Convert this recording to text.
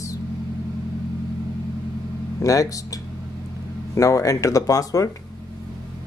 Next. Now enter the password.